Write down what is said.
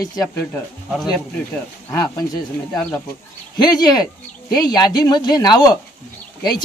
Operator, हां, पंचायत समिती अर्धापूर, हे जे आहे ते यादीमधले नावं.